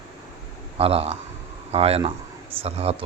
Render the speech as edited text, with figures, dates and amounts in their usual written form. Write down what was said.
అలా ఆయన సలహాతో.